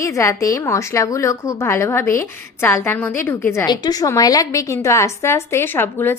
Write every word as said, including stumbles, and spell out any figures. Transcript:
যাতে মশলাগুলো খুব ভালোভাবে চালতার মধ্যে ঢুকে যায়। একটু সময় লাগবে, কিন্তু আস্তে আস্তে সবগুলো।